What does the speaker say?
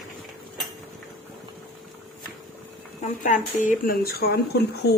น้ำตาลปี๊บ1ช้อนพู